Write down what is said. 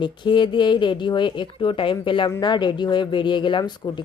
খেয়ে দিয়েই রেডি হয়ে একটুও টাইম পেলাম না, রেডি হয়ে বেরিয়ে গেলাম স্কুটি।